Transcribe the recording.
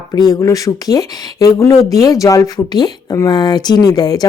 পাপড়ি এগুলো শুকিয়ে এগুলো দিয়ে জল ফুটিয়ে চিনি দেয়।